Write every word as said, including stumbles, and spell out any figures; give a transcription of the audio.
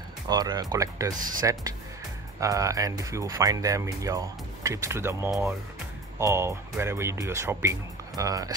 or a collector's set, uh, and if you find them in your trips to the mall or wherever you do your shopping, uh,